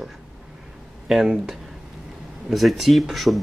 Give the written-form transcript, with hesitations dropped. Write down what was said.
And the tip should